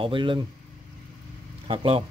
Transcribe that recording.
Bộ vi lưng thật luôn.